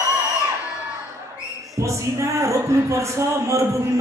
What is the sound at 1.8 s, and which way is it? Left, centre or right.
Speech, right.